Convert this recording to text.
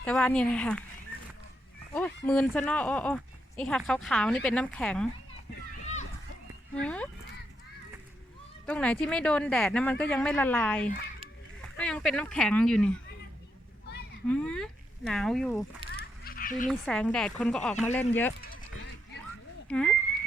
แต่ว่านี่นะคะ โอ้ยมืนซะเนาะโอ้โอ้นี่ค่ะขาวๆนี่เป็นน้ำแข็ง หืม ตรงไหนที่ไม่โดนแดดนะมันก็ยังไม่ละลาย ก็ยังเป็นน้ำแข็งอยู่นี่ หืมหนาวอยู่ คือมีแสงแดดคนก็ออกมาเล่นเยอะ หืม